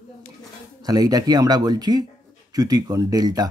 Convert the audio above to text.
তাহলে এইটা কি আমরা বলছি চ্যুতিকোণ ডেল্টা।